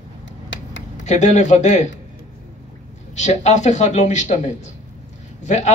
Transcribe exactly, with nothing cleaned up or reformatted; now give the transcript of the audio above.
כדי לוודא שאף אחד לא משתמט. ואף